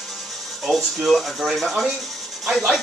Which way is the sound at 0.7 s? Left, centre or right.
Centre.